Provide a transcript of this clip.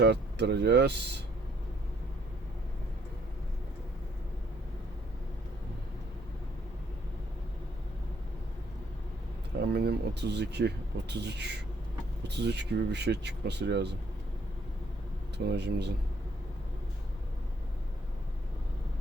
Arttıracağız. Tahminim 32, 33, 33 gibi bir şey çıkması lazım tonajımızın.